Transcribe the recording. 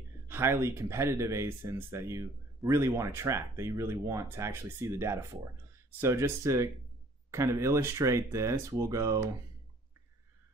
Highly competitive ASINs that you really want to track, that you really want to actually see the data for. So just to kind of illustrate this, we'll go